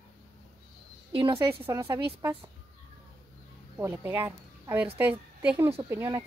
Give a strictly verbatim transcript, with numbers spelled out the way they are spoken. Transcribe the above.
Y no sé si son las avispas o le pegaron. A ver, ustedes déjenme su opinión aquí.